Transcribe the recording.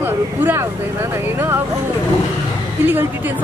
पुरा हुँदैनन्, होइन? अब इलिगल डिटेन्सन।